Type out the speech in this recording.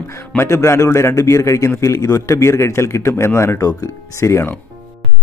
മറ്റ് ബ്രാൻഡുകളുടെ രണ്ട് ബിയർ കഴിക്കുന്ന ഫീൽ ഇത് ഒറ്റ ബിയർ കഴിച്ചാൽ കിട്ടും എന്നതാണ് ടോക്ക്. ശരിയാണോ?